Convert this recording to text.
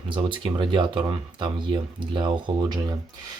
Заводським радіатором там є для охолодження.